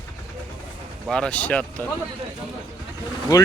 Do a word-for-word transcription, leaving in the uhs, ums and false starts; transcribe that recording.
बाराशे शहात्तर. गोल्ड.